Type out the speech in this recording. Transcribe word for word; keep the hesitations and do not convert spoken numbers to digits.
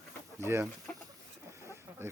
Yem.